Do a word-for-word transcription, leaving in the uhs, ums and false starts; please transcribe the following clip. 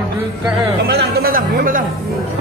Kembali, kembali, kembali.